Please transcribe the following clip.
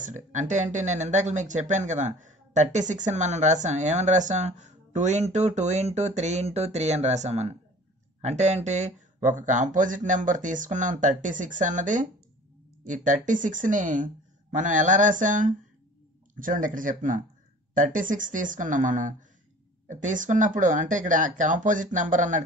అంటే ఏంటి, నేను ఇందాక మీకు చెప్పాను కదా, 36 అని మనం రాసాం. ఏమని రాసాం? 2 into 2 into 3 into 3 అని రాసాం మనం. అంటే ఏంటి, ఒక కాంపోజిట్ నెంబర్ తీసుకున్నాం 36 అన్నది. ఈ 36ని మనం ఎలా రాసాం చూడండి, ఇక్కడ చెప్తున్నాం. 36 తీసుకున్నాం మనం. తీసుకున్నప్పుడు అంటే ఇక్కడ కాంపోజిట్ నెంబర్ అన్నాడు.